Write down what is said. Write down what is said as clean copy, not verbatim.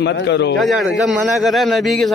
मत करो। क्या जाने जब मना करा नबी के।